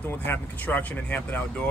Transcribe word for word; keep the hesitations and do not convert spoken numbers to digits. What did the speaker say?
With Hampton Construction and Hampton Outdoor.